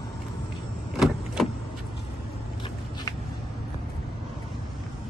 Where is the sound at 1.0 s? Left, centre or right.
Centre.